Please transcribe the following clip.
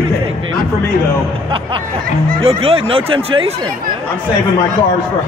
Not for me, though. You're good. No temptation. I'm saving my carbs for